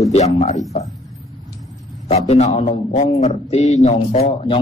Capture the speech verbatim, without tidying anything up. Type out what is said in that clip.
Tiyang makrifat. Tapi nek ana wong ngerti nyangka.